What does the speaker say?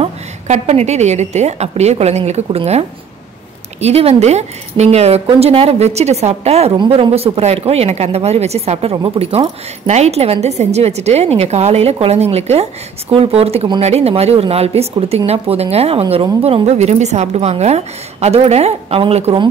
Cut பண்ணிவிட்டு இதை எடுத்து அப்படியே குழந்தைங்களுக்கு கொடுங்க. இது வந்து நீங்கள் கொஞ்ச நேரம் வச்சுட்டு சாப்பிட்டா ரொம்ப ரொம்ப சூப்பராக இருக்கும். எனக்கு அந்த மாதிரி வச்சு சாப்பிட்டா ரொம்ப பிடிக்கும். நைட்டில் வந்து செஞ்சு வச்சுட்டு நீங்கள் காலையில் குழந்தைங்களுக்கு ஸ்கூல் போகிறதுக்கு முன்னாடி இந்த மாதிரி ஒரு 4 பீஸ் கொடுத்தீங்கன்னா போதுங்க, அவங்க ரொம்ப ரொம்ப விரும்பி சாப்பிடுவாங்க. அதோட அவங்களுக்கு ரொம்ப